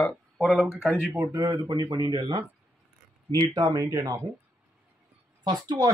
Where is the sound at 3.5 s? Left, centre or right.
Right.